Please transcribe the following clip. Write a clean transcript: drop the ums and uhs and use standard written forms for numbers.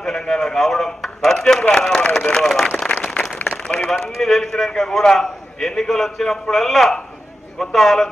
తెలంగాణ కావడం సత్యం కాదా మనకు తెలియదా? మరి ఇవన్నీ తెలిసినాక కూడా ఎన్నికలు వచ్చినప్పుడల్లా కొత్త ఆలోచన.